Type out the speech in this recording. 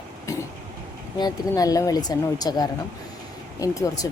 ഞാൻ ഇത്തിരി നല്ല വെളിച്ചെണ്ണ ഒഴിച്ച കാരണം എനിക്ക് കുറച്ച്.